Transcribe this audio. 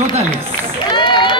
Totales.